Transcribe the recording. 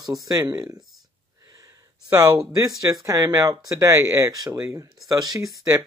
Simmons. So this just came out today, actually. So she's stepping.